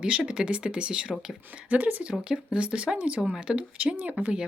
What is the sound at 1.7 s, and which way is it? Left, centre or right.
Speech, right.